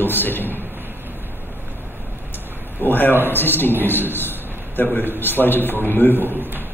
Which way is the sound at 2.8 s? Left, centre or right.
Left.